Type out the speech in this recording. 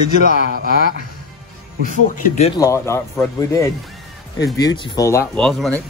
Did you like that? We fucking did like that, Fred, we did. It was beautiful, that was, wasn't it?